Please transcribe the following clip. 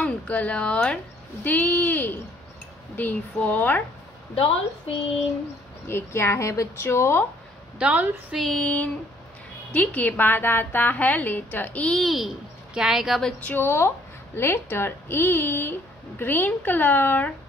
Brown colour D. D for dolphin. ये क्या है बच्चों? डॉल्फिन। डी के बाद आता है लेटर ई। क्या आएगा बच्चों? Letter E, green colour.